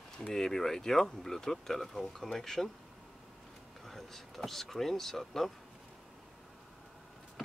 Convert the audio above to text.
DAB radio, Bluetooth, telephone connection. Car has touch screen, sat nav.